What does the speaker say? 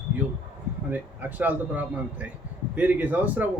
You అనే అక్షరాలతో ప్రారంభమవుతాయి. వీరికి ఈ సంవత్సరం.